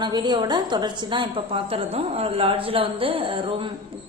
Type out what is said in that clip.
வீடியோவோட தொடர்ச்சி தான் இப்போ பார்க்குறதும். லாட்ஜில் வந்து ரூம்.